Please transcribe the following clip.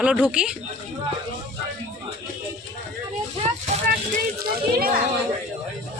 চলো ঢুকি।